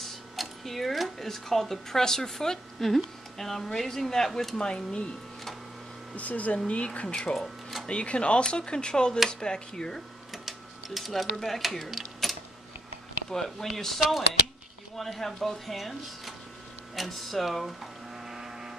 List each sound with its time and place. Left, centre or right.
0.0 s speech: centre
4.6 s speech: centre
6.1 s speech: left
7.3 s a sound: centre
7.8 s speech: left
10.3 s speech: centre
12.2 s typing: centre
13.3 s speech: centre
16.9 s a sound: centre